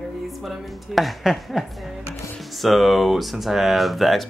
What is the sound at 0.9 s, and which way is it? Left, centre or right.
Speech, centre.